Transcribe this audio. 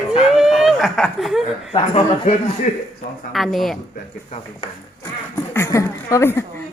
สร้างมาเทิน อันนี้ 87902 ว่าเป็น